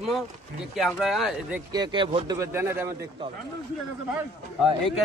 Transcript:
যে কে আমরা যে কে কে ভোট দেবে দেন, এটা আমার দেখতে হবে। হ্যাঁ।